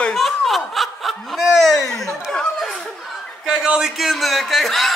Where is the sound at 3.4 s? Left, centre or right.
Centre.